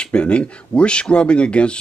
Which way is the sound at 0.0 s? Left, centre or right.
Centre.